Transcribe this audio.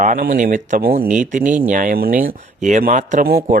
ప్రాణము నిమిత్తము నీతిని న్యాయముని ఏమాత్రము కూడా.